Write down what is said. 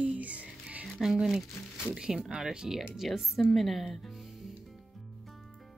I'm gonna put him out of here just a minute.